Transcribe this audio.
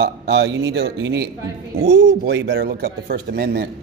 You need, ooh, boy, you better look up the First Amendment.